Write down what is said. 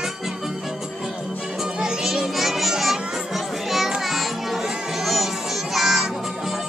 Feliz Navidad, próspero año, felicidad.